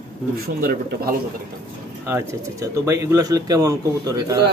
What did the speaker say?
খুব সুন্দর একটা ভালো জাতের একটা। আচ্ছা আচ্ছা আচ্ছা। তো ভাই এগুলো আসলে কেমন কবুতর? এটা?